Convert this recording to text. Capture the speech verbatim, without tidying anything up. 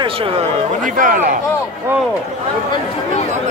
On y va là. Oh.